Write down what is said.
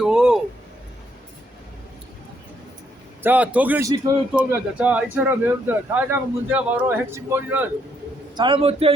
자, 독일식 교육 도움이 한다. 자, 이처럼 여러분들 가장 문제가 바로 핵심 고리는 잘못된.